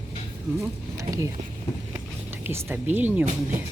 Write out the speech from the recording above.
Ну, такі стабільні вони.